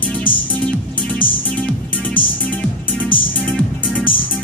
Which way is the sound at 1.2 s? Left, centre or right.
Left.